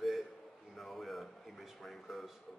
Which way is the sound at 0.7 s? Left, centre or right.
Centre.